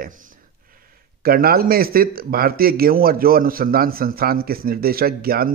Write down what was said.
करनाल में स्थित भारतीय गेहूं और जौ अनुसंधान संस्थान के निर्देशक ज्ञान